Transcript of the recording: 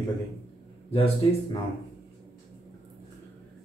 நீதிபதி. Justice noun.